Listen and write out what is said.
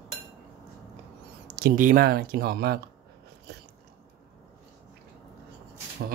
กลิ่นดีมากนะกลิ่นหอมมาก